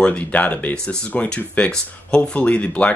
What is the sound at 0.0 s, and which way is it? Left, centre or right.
Speech, left.